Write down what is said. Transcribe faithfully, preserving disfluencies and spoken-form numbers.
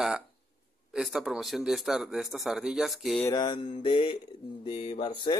Esta promoción de, esta, de estas ardillas que eran de, de Barcel.